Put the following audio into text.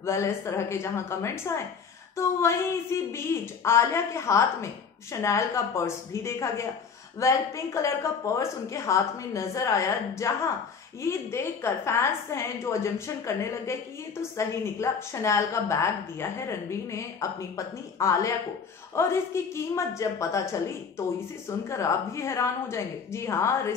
Well, इस तरह के जहां कमेंट्स आए तो वहीं इसी बीच आलिया के हाथ में शनैल का पर्स भी देखा गया। Well, pink colour का पर्स उनके हाथ में नजर आया, जहां ये देखकर फैंस हैं जो अजम्पशन करने लग गए कि ये तो सही निकला, शनैल का बैग दिया है रणबीर ने अपनी पत्नी आलिया को। और इसकी कीमत जब पता चली तो इसे सुनकर आप भी हैरान हो जाएंगे। जी हाँ,